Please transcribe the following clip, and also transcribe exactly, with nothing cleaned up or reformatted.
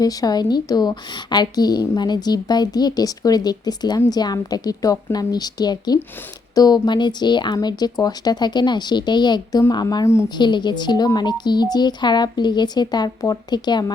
হয়নি। তো আর কি মানে জিহ্বায় দিয়ে টেস্ট করে দেখতেছিলাম যে আমটা কি টক না মিষ্টি আর কি। তো মানে যে আমের যে কষটা থাকে না, সেটাই একদম আমার মুখে লেগেছিলো, মানে কী যে খারাপ লেগেছে। তারপর থেকে আমার।